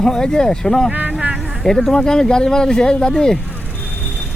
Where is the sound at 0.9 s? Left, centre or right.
Right.